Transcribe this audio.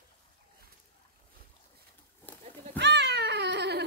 Ah!